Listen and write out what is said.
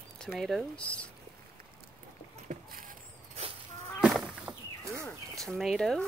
Tomatoes. Tomatoes.